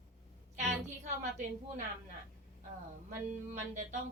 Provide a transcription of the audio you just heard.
การที่เข้ามาเป็นผู้นำน่ะ มันจะต้อง